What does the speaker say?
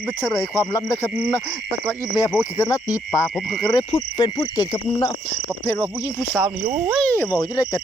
มาเฉลยความลับนะครับนะ แต่ก่อนอีแม่ผมสิถนัดตีปลา ผมก็เลยพูดเป็นพูดเก่งครับนะ ประเภทว่าผู้หญิงผู้สาวนี่ โอ้ย เว้าจั่งใดก็